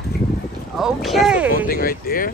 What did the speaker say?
Okay. That's the whole thing right there.